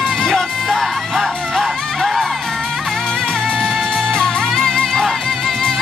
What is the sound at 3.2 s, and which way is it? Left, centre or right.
Music, left.